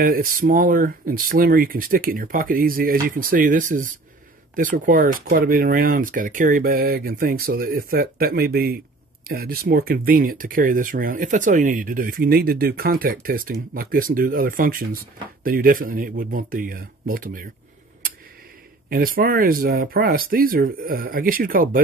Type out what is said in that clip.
It's smaller and slimmer. You can stick it in your pocket easy. As you can see, this requires quite a bit around. It's got a carry bag and things, so that if that may be just more convenient to carry this around, if that's all you needed to do. If you need to do contact testing like this and do other functions, then you definitely would want the multimeter. And as far as price, these are, I guess you'd call